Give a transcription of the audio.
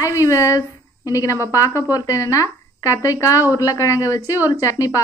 Hi viewers, இன்றைக்கி நம்ம பார்க்க போகிறது என்னென்னா கத்திரிக்காய் உருளைக்கிழங்கை வச்சு ஒரு சட்னி.